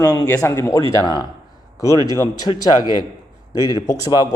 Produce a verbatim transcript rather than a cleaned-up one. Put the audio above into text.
예상 지문 올리잖아. 그거를 지금 철저하게 너희들이 복습하고.